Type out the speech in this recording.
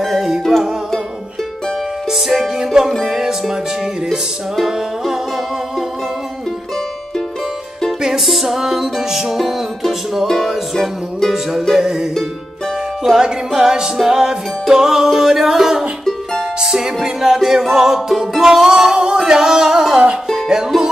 É igual, seguindo a mesma direção, pensando juntos nós vamos além. Lágrimas na vitória, sempre na derrota ou glória. É.